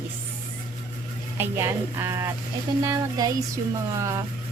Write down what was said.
Ayan, at ito na guys yung mga